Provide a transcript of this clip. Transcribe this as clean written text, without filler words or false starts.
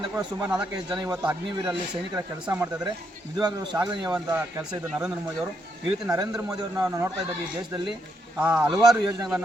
ಕೂಡ ಸುಮಾರು ನಾಲ್ಕೈದು ಜನ ಇವತ್ತು ಅಗ್ನಿವೀರಲ್ಲಿ ಸೈನಿಕರ ಕೆಲಸ ಮಾಡ್ತಾ ಇದ್ದಾರೆ. ನಿಜವಾಗ್ಲೂ ಶ್ಲಾಘನೀಯವಾದ ಕೆಲಸ ಇದು ನರೇಂದ್ರ ಮೋದಿ ಅವರು. ಈ ರೀತಿ ನರೇಂದ್ರ ಮೋದಿ ಅವ್ರನ್ನ ನಾವು ನೋಡ್ತಾ ಇದ್ದಾಗ ಈ ದೇಶದಲ್ಲಿ ಹಲವಾರು ಯೋಜನೆಗಳನ್ನು.